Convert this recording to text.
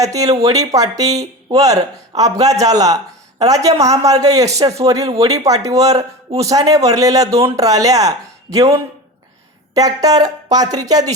जिल्ह्यातील वडीपाटीवर अपघात झाला. राज्य महामार्ग 61वरील वडीपाटीवर उसाने भरलेल्या दोन ट्रॉल्या घेऊन ट्रॅक्टर पाथरीच्या दिशेने.